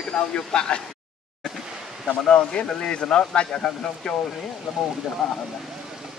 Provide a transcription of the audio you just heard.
ក្តៅយកបាក់តែម្ដងទៀតលាយសំណល់ដាច់អាខាងក្នុងចូលគ្នាល្មមទៅ។